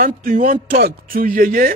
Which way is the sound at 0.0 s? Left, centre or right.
Right.